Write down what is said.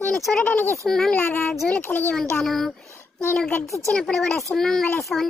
నేను చూడటానికి సింహం లాగా జూలు కలిగి ఉంటాను. నేను గర్జించినప్పుడు కూడా సింహం వలె సౌండ్.